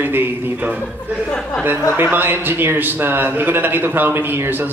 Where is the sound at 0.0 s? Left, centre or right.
Right.